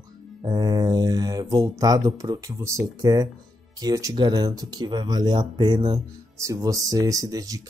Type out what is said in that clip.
voltado para o que você quer, que eu te garanto que vai valer a pena se você se dedicar.